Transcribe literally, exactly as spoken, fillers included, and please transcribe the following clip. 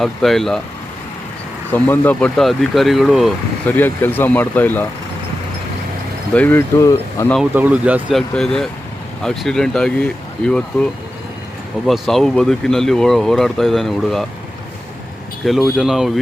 ಆಗ್ತಾ ಇಲ್ಲ. ಸಂಬಂಧಪಟ್ಟ ಅಧಿಕಾರಿಗಳು ಸರಿಯಾಗಿ ಕೆಲಸ ಮಾಡ್ತಾ ಇಲ್ಲ. ದಯವಿಟ್ಟು, ಅನಾಹುತಗಳು ಜಾಸ್ತಿ ಆಗ್ತಾ ಇದೆ. ಆಕ್ಸಿಡೆಂಟ್ ಆಗಿ ಇವತ್ತು ಒಬ್ಬ ಸಾವು ಬದುಕಿನಲ್ಲಿ ಹೋರಾಡ್ತಾ ಇದ್ದಾನೆ ಹುಡುಗ. ಕೆಲವು ಜನ.